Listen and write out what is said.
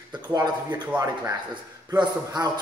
the quality of your karate classes, plus some how-to.